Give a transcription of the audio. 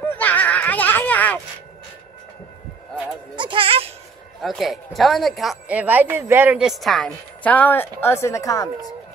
Oh, that was good. Okay. Okay, tell in the if I did better this time, tell us in the comments.